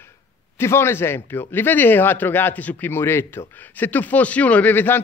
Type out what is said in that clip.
Ti fa un esempio, li vedi che quattro gatti su qui muretto? Se tu fossi uno che beve tanto